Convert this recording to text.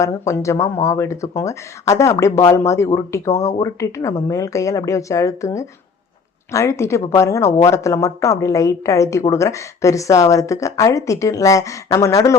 பாருங்கள், கொஞ்சமாக மாவு எடுத்துக்கோங்க. அதை அப்படியே பால் மாதிரி உருட்டிக்கோங்க. உருட்டிட்டு நம்ம மேல் கையால் அப்படியே வச்சு அழுத்துங்க. அழுத்திட்டு இப்போ பாருங்கள், நான் ஓரத்தில் மட்டும் அப்படியே லைட்டாக அழுத்தி கொடுக்குறேன் பெருசாக வரத்துக்கு. அழுத்திட்டு நம்ம நடுவில்.